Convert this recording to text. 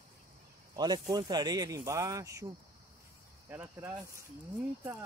Olha quanta areia ali embaixo. Ela traz muita